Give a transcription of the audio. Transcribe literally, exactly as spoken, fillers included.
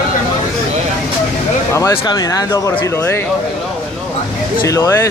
Vamos caminando por Siloé. Siloé.